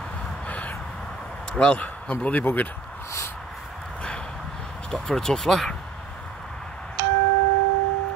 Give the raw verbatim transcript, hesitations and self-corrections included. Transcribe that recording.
Well, I'm bloody buggered. Stop for a tuffler.